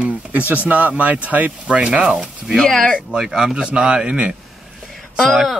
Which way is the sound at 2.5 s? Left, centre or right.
Centre.